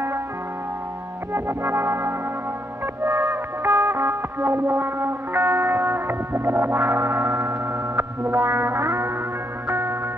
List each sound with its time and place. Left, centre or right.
1.3 s music: right